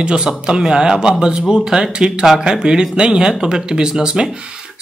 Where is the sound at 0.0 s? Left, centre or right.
Right.